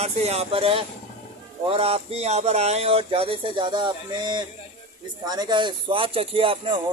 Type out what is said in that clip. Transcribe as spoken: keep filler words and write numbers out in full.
से यहाँ पर है और आप भी यहाँ पर आएँ और ज़्यादा से ज़्यादा अपने इस खाने का स्वाद चखिए अपने।